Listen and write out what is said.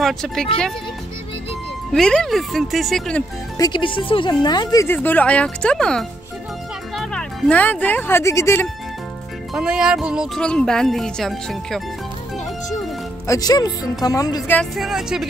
Parça peki? Verir misin? Teşekkür ederim. Peki bir şey söyleyeceğim. Nerede yiyeceğiz? Böyle ayakta mı? Şurada oturaklar var. Nerede? Hadi gidelim. Bana yer bulun, oturalım. Ben de yiyeceğim çünkü. Açıyorum. Açıyor musun? Tamam Rüzgar, sen açabiliyorsun.